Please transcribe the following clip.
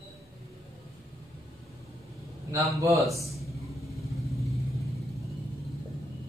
Numbers.